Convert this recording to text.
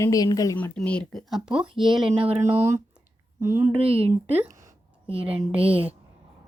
2 எண்கள் மட்டுமே இருக்குது. அப்போது 7 என்ன வரணும்? 3 இன்ட்டு 2.